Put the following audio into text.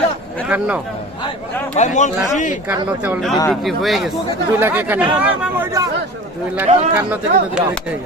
51। 1,51-তে already বিক্রি হয়ে গেছে। 2,51,000, 2,51-তে কিন্তু দুটো বিক্রি হয়ে গেছে।